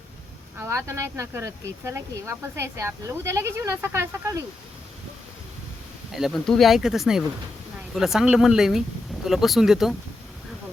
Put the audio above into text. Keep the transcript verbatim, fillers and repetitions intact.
अहो, आता नाहीत ना करत काही. चला की, वापस यायचंय आपल्याला. उद्या लगेच येऊ ना, सकाळ सकाळी येऊ. यायला पण तू बी ऐकतच नाही बघ. नाही. तुला चांगलं म्हणलंय मी, तुला बसून देतो.